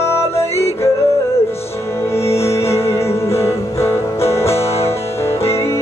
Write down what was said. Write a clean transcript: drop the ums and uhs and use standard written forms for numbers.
Leikashi.